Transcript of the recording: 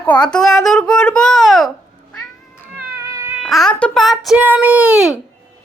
কত আদর করব, আর তো পাচ্ছি না আমি।